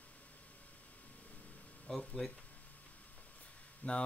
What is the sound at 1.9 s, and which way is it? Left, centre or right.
Speech, centre.